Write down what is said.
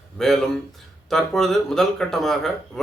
மேலும் தற்பொழுது முதல் கட்டமாக